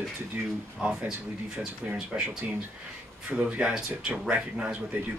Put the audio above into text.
To do offensively, defensively, or in special teams, for those guys to recognize what they do.